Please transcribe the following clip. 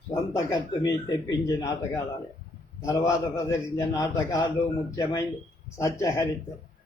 సొంత ఖర్చు మీద తెప్పించి నాటకాలు ఆడారు. తర్వాత ప్రదర్శించిన నాటకాలు ముఖ్యమైనది సత్యహరిశ్చంద్ర.